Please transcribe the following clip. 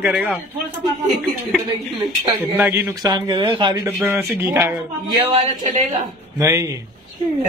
करेगा, इतना घी नुकसान करेगा, खाली डब्बे में से घी खाएगा। ये वाला चलेगा? नहीं।